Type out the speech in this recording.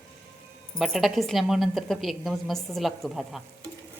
बटाटा खिसल्यामुळे नंतर तर एकदमच मस्तच लागतो भात हा.